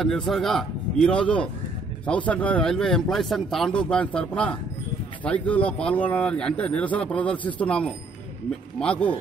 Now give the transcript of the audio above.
నిరసనగా ఈరోజు South Central Railway Employees Sangh Tandur branch తరఫున స్ట్రైక్లో పాల్గొనడానికి అంటే నిరసన ప్రదర్శిస్తున్నాము. మాకు.